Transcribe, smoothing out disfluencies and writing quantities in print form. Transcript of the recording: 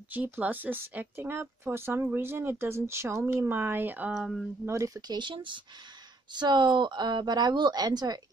G Plus is acting up. For some reason, it doesn't show me my notifications. So, but I will enter.